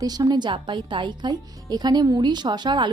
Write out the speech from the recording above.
সামনে যা পাই তাই খাই। এখানে মুড়ি, শশা আর আলু।